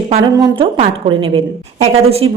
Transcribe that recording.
পারণ মন্ত্র পাঠ করে নেবেন। একাদশী।